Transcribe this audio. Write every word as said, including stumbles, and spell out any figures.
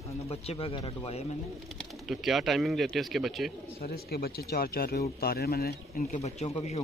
बच्चे वगैरह डुबाए मैंने। तो क्या टाइमिंग देते हैं इसके बच्चे? सर, इसके बच्चे चार चार बजे उतारे हैं मैंने। इनके बच्चों का भी।